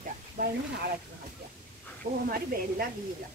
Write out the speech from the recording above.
බයනුවර ආරච්චි මහත්තයා. කොහොම හරි බේරිලා ගිහිල්ලා.